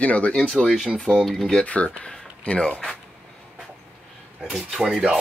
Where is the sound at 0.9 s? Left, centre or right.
Centre.